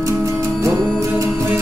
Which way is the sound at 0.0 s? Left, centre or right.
Right.